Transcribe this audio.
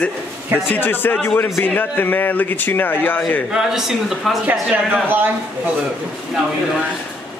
The teacher said you wouldn't be nothing, man. Look at you now. You out here. Bro, I just seen the deposit. Cash App don't lie. Hello. No, you doing?